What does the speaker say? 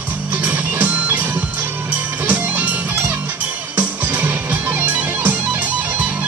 (no speech)